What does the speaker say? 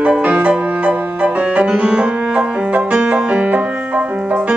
(no speech)